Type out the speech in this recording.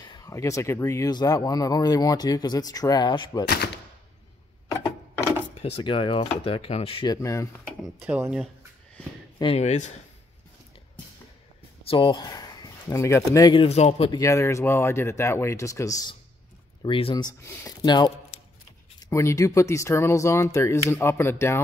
I guess I could reuse that one. I don't really want to because it's trash, but piss a guy off with that kind of shit, man. I'm telling you. Anyways, so then we got the negatives all put together as well. I did it that way just because reasons. Now, when you do put these terminals on, there is an up and a down.